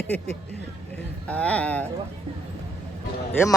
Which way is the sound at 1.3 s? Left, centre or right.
Centre.